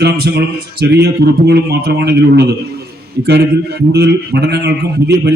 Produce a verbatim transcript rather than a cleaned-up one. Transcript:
ചിത്രാംശങ്ങളും ചെറിയ കുറിപ്പുകളും മാത്രമാണ് ഇതിലുള്ളത്. ഇക്കാര്യത്തിൽ കൂടുതൽ പഠനങ്ങൾക്കും പുതിയ.